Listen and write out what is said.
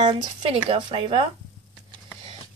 And vinegar flavour.